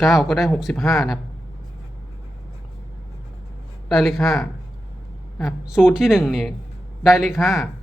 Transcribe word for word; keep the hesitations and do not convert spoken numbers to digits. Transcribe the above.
เก้าก็ได้หกสิบห้านะครับ ได้เลขห้านะครับสูตรที่หนึ่งนี่ได้เลขห้า